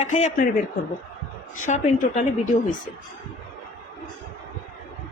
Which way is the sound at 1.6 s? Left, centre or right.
Left.